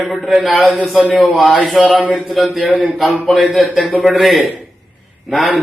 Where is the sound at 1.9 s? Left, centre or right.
Left.